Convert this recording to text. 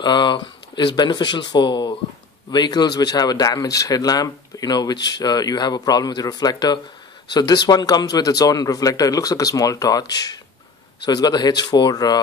is beneficial for vehicles which have a damaged headlamp, you know, which you have a problem with the reflector. So this one comes with its own reflector. It looks like a small torch. So it's got the H4.